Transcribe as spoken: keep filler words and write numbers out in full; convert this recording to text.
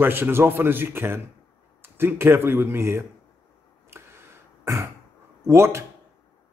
Question as often as you can. Think carefully with me here. What